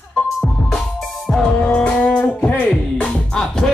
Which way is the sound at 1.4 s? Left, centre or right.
Left.